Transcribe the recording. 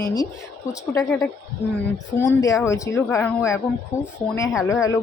নি। পুচকুটাকে একটা ফোন দেওয়া হয়েছিল, কারণ ও এখন খুব ফোনে হ্যালো হ্যালো।